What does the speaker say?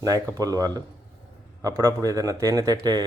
నాయకపోళ్ళు వాళ్ళు. అప్పుడప్పుడు ఏదైనా తేనె తెట్టే.